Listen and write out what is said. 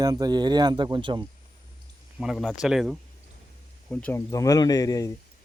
Area అంతా కొంచెం మనకు నచ్చలేదు, కొంచెం దొంగలు ఉండే ఏరియా ఇది.